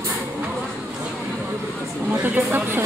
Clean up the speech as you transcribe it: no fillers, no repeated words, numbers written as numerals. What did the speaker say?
Ono to kapsel.